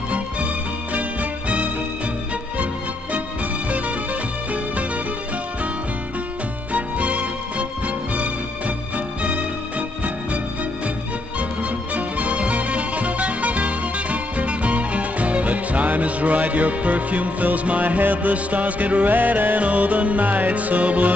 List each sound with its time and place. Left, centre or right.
6.7 s music: right
11.9 s music: right